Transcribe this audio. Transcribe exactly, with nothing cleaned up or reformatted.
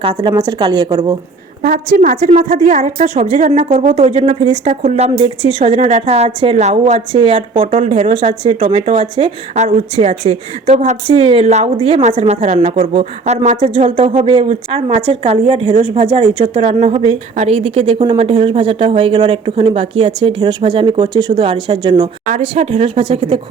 কাতলা মাছের কালিয়া করব। ভাবছি মাছের মাথা দিয়ে আরেকটা সবজি রান্না করব, তো ওই জন্য ফ্রিজটা খুললাম, দেখছি সজনা ডাঁটা আছে, লাউ আছে, আর পটল ঢেঁড়স আছে, টমেটো আছে, আর উচ্ছে আছে। তো ভাবছি লাউ দিয়ে মাছের মাথা রান্না করব, আর মাছের ঝোল তো হবে, আর মাছের কালিয়া, ঢেঁড়স ভাজা আর এঁচোড় তো রান্না হবে। আর এইদিকে দেখুন আমার ঢেঁড়স ভাজাটা হয়ে গেল, আর একটুখানি বাকি আছে। ঢেঁড়স ভাজা আমি করছি শুধু আরিশার জন্য। আরিশা ঢেঁড়স ভাজা খেতে।